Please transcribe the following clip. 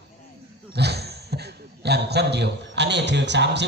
ย้านคนยืม อันนี้ถืก